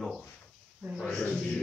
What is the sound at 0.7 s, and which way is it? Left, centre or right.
Speech, right.